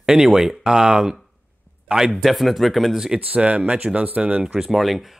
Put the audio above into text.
Anyway, I definitely recommend this. It's Matthew Dunstan and Chris Marling.